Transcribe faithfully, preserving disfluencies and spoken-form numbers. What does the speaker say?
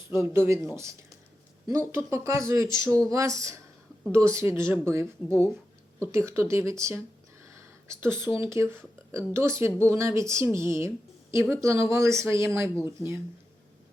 До, до відносин. Ну, тут показують, що у вас досвід вже був, був у тих, хто дивиться, стосунків, досвід був навіть сім'ї, і ви планували своє майбутнє.